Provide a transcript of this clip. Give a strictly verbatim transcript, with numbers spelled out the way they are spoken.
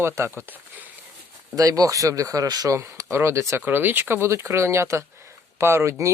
Отак от. Дай Бог, все буде хорошо. Родиться кроличка, будуть кроленята. Пару днів.